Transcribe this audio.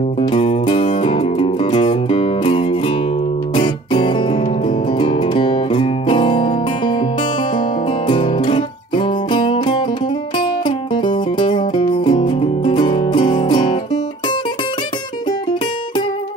(no speech)